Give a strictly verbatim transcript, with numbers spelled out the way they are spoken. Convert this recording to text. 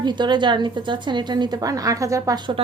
ভিতরে যারা নিতে চাচ্ছেন এটা নিতে পারেন আট হাজার পাঁচশো টাকা।